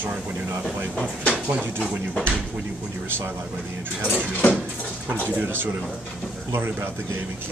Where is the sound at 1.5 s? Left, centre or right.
Right.